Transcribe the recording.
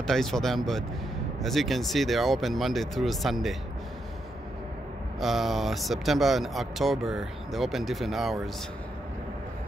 Advertise for them, but as you can see, they are open Monday through Sunday. September and October, they open different hours.